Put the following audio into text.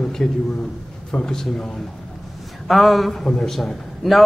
Kid you were focusing on their side? No.